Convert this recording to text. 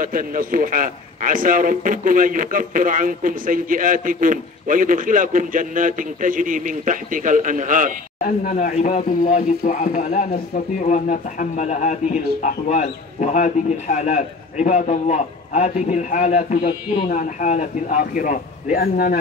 نصوحا. عسى ربكم أن يكفر عنكم سيئاتكم ويدخلكم جنات تجري من تحتها الأنهار. لأننا عباد الله الضعفاء لا نستطيع أن نتحمل هذه الأحوال وهذه الحالات. عباد الله، هذه الحالة تذكرنا عن حالة الآخرة، لأننا